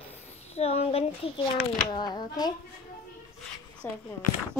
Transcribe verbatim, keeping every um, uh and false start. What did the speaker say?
So I'm gonna take it out in a while, okay? So if you want.